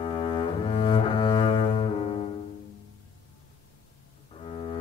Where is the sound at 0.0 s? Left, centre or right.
Centre.